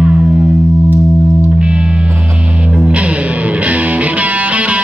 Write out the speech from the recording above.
(no speech)